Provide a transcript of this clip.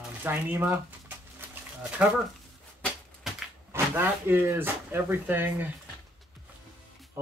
Dyneema cover. And that is everything.